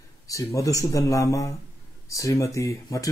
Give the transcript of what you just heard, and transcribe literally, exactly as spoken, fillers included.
Shri Madhusudan Lama, Shrimati.